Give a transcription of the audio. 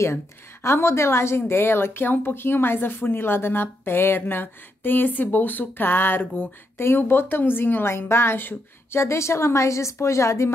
A modelagem dela, que é um pouquinho mais afunilada na perna, tem esse bolso cargo, tem o botãozinho lá embaixo, já deixa ela mais despojada e